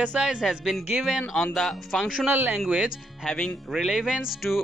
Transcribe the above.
Emphasis has been given on the functional language having relevance to